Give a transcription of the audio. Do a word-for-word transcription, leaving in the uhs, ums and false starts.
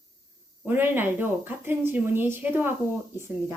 오늘날도 같은 질문이 쇄도하고 있습니다.